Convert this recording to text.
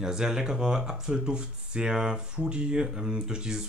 Ja, sehr leckerer Apfelduft, sehr foodie. Durch dieses